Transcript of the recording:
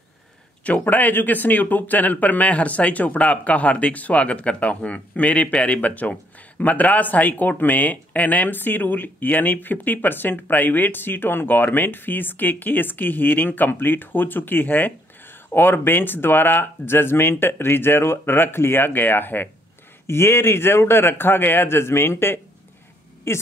Chopra education YouTube channel पर मैं हरसहाय चोपड़ा आपका हार्दिक स्वागत करता हूं। मेरे प्यारे बच्चों, मद्रास हाई कोर्ट में एनएमसी रूल यानी 50% private seat on government fees के केस की हियरिंग कंप्लीट हो चुकी है और बेंच द्वारा जजमेंट रिजर्व रख लिया गया है। ये रिजर्व रखा गया जजमेंट।